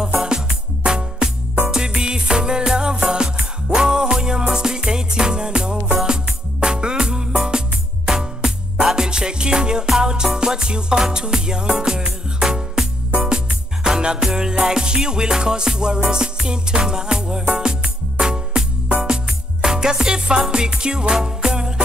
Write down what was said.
To be for me lover, whoa, you must be 18 and over. I've been checking you out, but you are too young, girl. And a girl like you will cause worries into my world. 'Cause if I pick you up, girl,